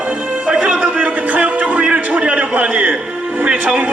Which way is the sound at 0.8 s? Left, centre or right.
Right.